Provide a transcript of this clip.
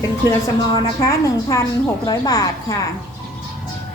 เป็นเครือสมอนะคะ 1,600 บาทค่ะ